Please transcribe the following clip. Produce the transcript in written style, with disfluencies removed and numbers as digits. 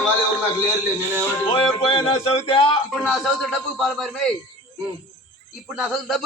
వాళ్ళు ఎవరు నాకు లేరులే, నేను పోయే పోయే నా సౌత్యా. ఇప్పుడు నా సౌత్ డబ్బు పాలు మరి. ఇప్పుడు నా సౌత్ డబ్బు.